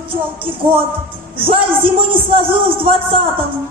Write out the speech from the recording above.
Елки год. Жаль, зимы не сложилось в 20-м.